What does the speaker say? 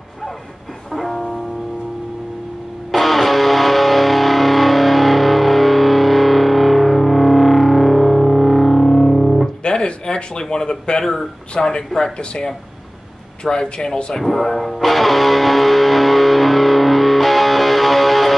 That is actually one of the better sounding practice amp drive channels I've heard.